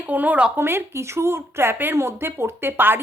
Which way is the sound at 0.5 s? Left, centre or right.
Right.